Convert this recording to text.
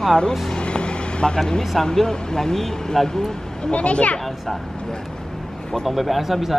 Harus makan ini sambil nyanyi lagu Potong Bebek Angsa. Ya. Potong Bebek Angsa bisa.